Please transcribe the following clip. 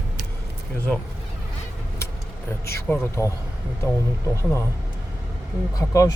그래서 추가로 더 일단 오늘 또 하나 가까운.